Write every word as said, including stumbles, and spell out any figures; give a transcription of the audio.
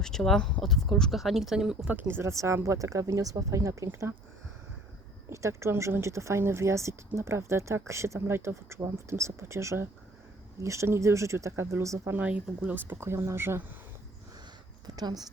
Kościoła od w Koluszkach, a nigdy na nią uwagi nie zwracałam. Była taka wyniosła, fajna, piękna. I tak czułam, że będzie to fajny wyjazd i naprawdę tak się tam lajtowo czułam w tym Sopocie, że jeszcze nigdy w życiu taka wyluzowana i w ogóle uspokojona, że poczułam.